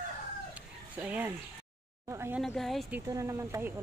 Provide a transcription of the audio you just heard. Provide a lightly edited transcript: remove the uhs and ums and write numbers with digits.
So, ayan. So, ayan na guys. Dito na naman tayo.